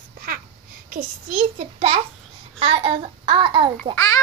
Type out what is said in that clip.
Pat, because she's the best out of all of them.